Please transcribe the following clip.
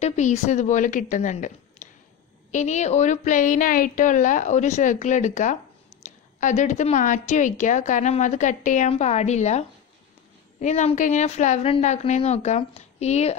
Piece ഇതുപോലെ കിട്ടുന്നുണ്ട്. ഇനി ഒരു പ്ലെയിൻ ആയിട്ടുള്ള ഒരു സർക്കിൾ എടുക്കുക, അതെടുത്ത് മാറ്റി വയ്ക്കുക, കാരണം അത് കട്ട് ചെയ്യാൻ പാടില്ല. ഇനി നമുക്കെങ്ങനെ ഫ്ലവർ ഉണ്ടാക്കണേന്ന് നോക്കാം. ഈ